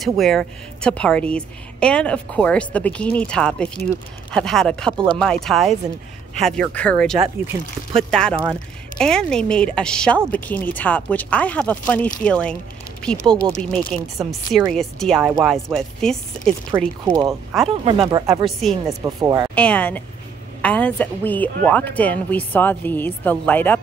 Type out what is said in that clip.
To wear to parties. And of course, the bikini top. If you have had a couple of Mai Tais and have your courage up, you can put that on. And they made a shell bikini top, which I have a funny feeling people will be making some serious DIYs with. This is pretty cool. I don't remember ever seeing this before. And as we walked in, we saw these, the light up.